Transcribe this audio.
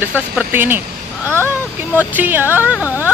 Desa seperti ini. Ah, kimochi ya.